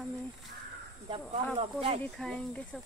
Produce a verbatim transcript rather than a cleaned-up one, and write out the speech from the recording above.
में, तो आपको भी दिखाएंगे सब।